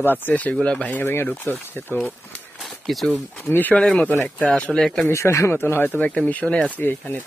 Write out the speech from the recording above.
বাজছে, সেগুলো ভেঙে ভেঙে ঢুকতে হচ্ছে। তো কিছু মিশনের মতন একটা, আসলে একটা মিশনের মতন, হয়তো একটা মিশনে আছি এখানে।